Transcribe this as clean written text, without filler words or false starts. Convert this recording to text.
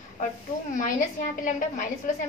और 2 माइनस यहाँ पे lambda minus plus.